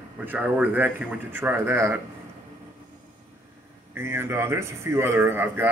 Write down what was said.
Which I ordered that, can't wait to try that. And there's a few other I've got.